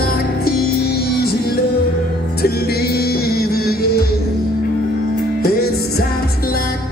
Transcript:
Like these you love to live again. It's times like